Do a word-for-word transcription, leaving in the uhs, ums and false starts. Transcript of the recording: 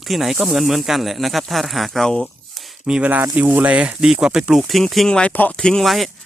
ที่ไหนก็เหมือนเหมือนกันแหละนะครับ ถ้าหากเรา มีเวลาดูแลดีกว่าไปปลูกทิ้งทิ้งไว้เพาะทิ้งไว้